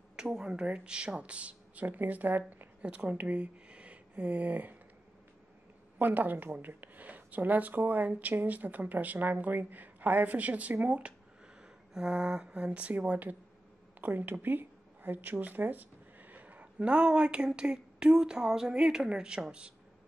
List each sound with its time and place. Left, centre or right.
0.1 s speech: centre; by 2.7 s right
2.8 s speech: right
4.1 s speech: right
5.9 s speech: right; by 12.6 s centre
12.6 s speech: right
14.4 s a sound: right
15.3 s speech: right; by 19.4 s centre